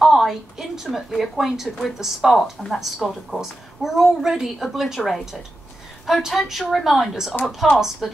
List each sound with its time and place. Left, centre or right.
0.0 s a woman's voice: centre